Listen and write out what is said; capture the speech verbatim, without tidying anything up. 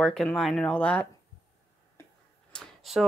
Work in line and all that. So.